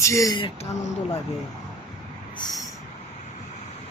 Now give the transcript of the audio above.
যে একটা আনন্দ লাগে।